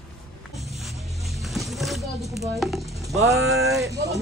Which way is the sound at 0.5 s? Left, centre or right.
Centre.